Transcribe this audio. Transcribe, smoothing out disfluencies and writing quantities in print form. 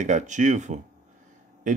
Negativo, ele